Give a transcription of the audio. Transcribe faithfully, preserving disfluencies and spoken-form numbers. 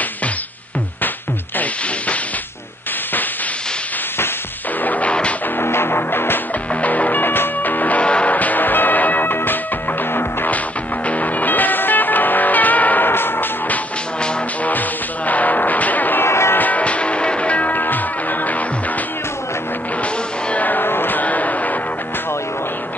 Thank you. Call you.